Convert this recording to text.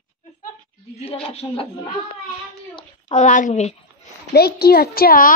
দিদির আর অ্যাকশন লাগবে না। লাগবে। দেখ কি হচ্ছে।